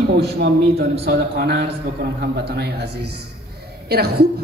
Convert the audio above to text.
ما شما می‌دانیم، صادقانه عرض بکنم هموطنای عزیز، این خوب.